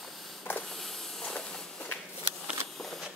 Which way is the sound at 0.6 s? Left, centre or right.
Centre.